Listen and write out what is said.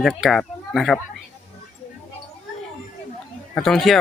รยากาศนะครับ นักท่องเที่ยว